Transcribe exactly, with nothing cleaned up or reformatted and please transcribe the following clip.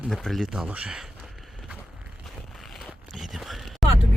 Не прилітало ще. Їдемо. Тобі.